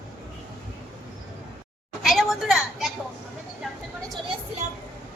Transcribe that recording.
Hello বন্ধুরা, দেখো আমরা তো জামশেদপুরে চলে এসেছিলাম।